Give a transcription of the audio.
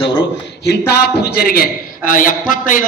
ಅವರು ಇಂಥ ಪೂಜ್ಯರಿಗೆ 75.